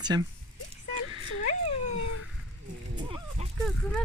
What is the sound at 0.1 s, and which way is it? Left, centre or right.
Speech, centre.